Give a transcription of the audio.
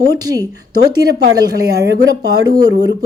போற்றி தோத்திர பாடல்களை அழகுற பாடுவோர் ஒரு.